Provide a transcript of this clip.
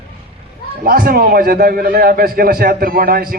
असं मग माझ्या दहावीला लय अभ्यास केला, 76.80.